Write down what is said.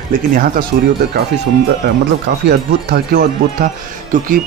लेकिन यहाँ का सूर्योदय काफ़ी सुंदर, मतलब काफ़ी अद्भुत था। क्यों अद्भुत था? क्योंकि